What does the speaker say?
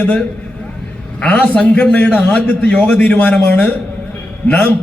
ആ സംഘടനയുടെ ആദ്യത്തെ യോഗ തീരുമാനമാണ് നാം.